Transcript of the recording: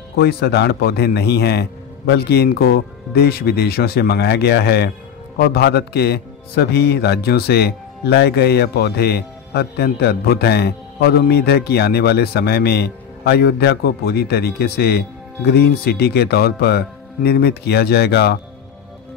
कोई साधारण पौधे नहीं हैं, बल्कि इनको देश विदेशों से मंगाया गया है और भारत के सभी राज्यों से लाए गए यह पौधे अत्यंत अद्भुत हैं और उम्मीद है कि आने वाले समय में अयोध्या को पूरी तरीके से ग्रीन सिटी के तौर पर निर्मित किया जाएगा।